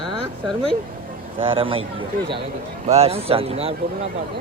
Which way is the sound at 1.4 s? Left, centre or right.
Centre.